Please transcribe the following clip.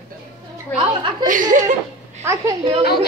Really? I couldn't do it.